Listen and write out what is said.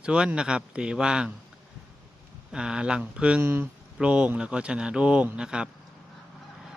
ส่วนนะครับตีว่าง หลังพึ่งโปร่งแล้วก็ชนะโรงนะครับ